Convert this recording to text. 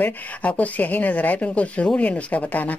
आपको स्याही नजर आए तो उनको जरूर ये नुस्खा बताना।